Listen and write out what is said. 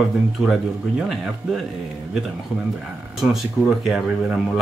Avventura di Orgoglio Nerd e vedremo come andrà. Sono sicuro che arriveremo.